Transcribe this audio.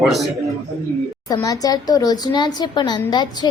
પડશે. સમાચાર તો રોજના છે, પણ અંદાજ છે.